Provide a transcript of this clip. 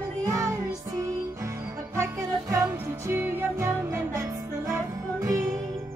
The Irish Sea. A packet of gum to chew, yum yum, and that's the life for me.